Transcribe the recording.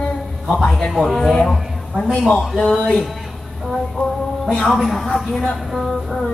เขาไปกันหมดแล้ว มันไม่เหมาะเลย ไม่เอาไปหาข้าวกินแล้ว